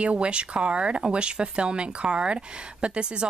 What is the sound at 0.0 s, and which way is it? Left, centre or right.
Speech, right.